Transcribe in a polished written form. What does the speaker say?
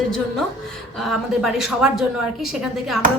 জন্য, আমাদের বাড়ির সবার জন্য আর কি। সেখান থেকে আমরা।